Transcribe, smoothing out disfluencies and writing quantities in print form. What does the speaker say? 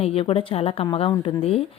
నెయ్యి కూడా చాలా కమ్మగా ఉంటుంది.